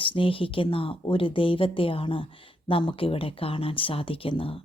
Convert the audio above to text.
സ്നേഹിക്കുന്ന ഒരു ദൈവത്തെയാണ് നമുക്കിവിടെ കാണാൻ സാധിക്കുന്നത്.